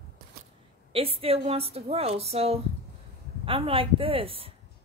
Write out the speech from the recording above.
It still wants to grow. So I'm like this.